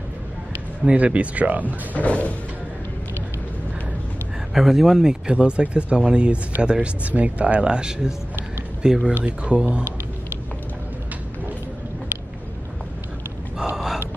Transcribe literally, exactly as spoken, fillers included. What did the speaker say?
I need to be strong. I really want to make pillows like this, but I want to use feathers to make the eyelashes. Be really cool. Oh,